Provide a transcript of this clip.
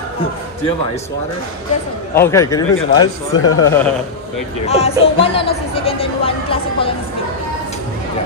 Do you have ice water? Yes, sir. Okay, can you put some ice? Thank you. So one nano sisig and then one classic Bolognese big. Yeah.